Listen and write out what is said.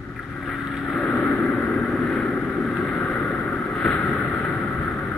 (no speech)